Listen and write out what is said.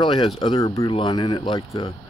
Probably has other Abutilon in it, like the